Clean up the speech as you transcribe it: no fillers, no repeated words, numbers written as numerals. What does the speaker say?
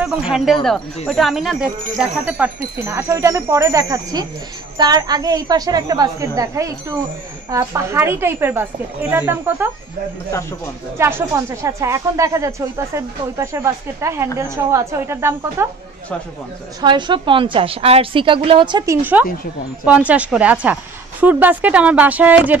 এবং হ্যান্ডেল দেওয়া, ওইটা আমি না দেখাতে পারতেছি না। আচ্ছা, ওইটা আমি পরে দেখাচ্ছি। তার আগে এই পাশের একটা বাস্কেট দেখাই, একটু পাহাড়ি টাইপের বাস্কেট। এটার দাম কত? 450। 450। আচ্ছা, এখন দেখা যাচ্ছে ওই পাশের বাস্কেটটা হ্যান্ডেল সহ আছে, ওইটার দাম কত? 650। 650। আর সিকাগুলো হচ্ছে 350 করে। আচ্ছা, ফ্রুট বাস্কেট আমার বাসায় যেটা